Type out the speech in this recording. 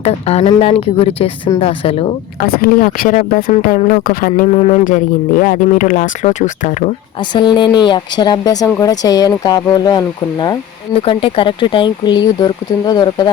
ఆనందానికి గురి చేస్తుందో అసలు. ఈ అక్షరాభ్యాసం టైంలో ఒక ఫన్నీ మూమెంట్ జరిగింది, అది మీరు లాస్ట్లో చూస్తారు. అసలు నేను ఈ అక్షరాభ్యాసం కూడా చేయను కాబోలు అనుకున్నా, ఎందుకంటే కరెక్ట్ టైంకు లీవ్ దొరుకుతుందో దొరకదో.